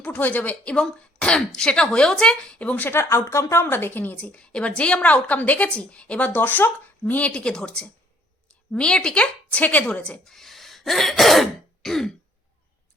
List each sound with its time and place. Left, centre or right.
0.0 s a woman's voice: left
3.0 s a woman's voice: left
4.2 s a woman's voice: centre
10.2 s throat clearing: centre